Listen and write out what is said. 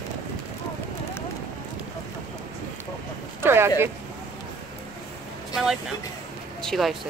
Teriyaki. It's my life now. She likes it.